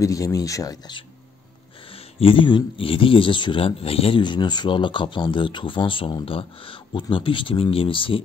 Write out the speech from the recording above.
Bir gemi inşa eder. 7 gün 7 gece süren ve yeryüzünün sularla kaplandığı tufan sonunda Utnapiştim'in gemisi